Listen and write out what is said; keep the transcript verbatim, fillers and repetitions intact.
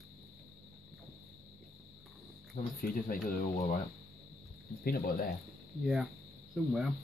Have a few just make sure they're all alright. There's peanut butter there. Yeah, somewhere.